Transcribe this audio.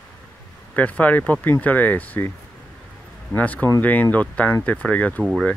Per fare i propri interessi, nascondendo tante fregature.